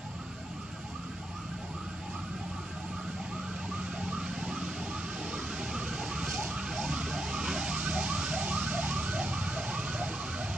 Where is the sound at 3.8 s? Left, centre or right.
Centre.